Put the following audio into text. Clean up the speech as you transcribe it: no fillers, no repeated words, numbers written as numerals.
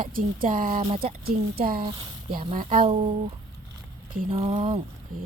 จิงจามาจะจิงจา อย่ามาเอา พี่น้องพี่